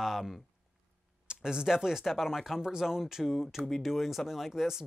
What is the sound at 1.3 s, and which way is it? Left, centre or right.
Speech, centre.